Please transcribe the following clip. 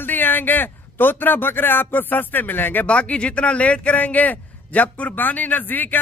जल्दी आएंगे तो उतना बकरे आपको सस्ते मिलेंगे। बाकी जितना लेट करेंगे, जब कुर्बानी नजदीक।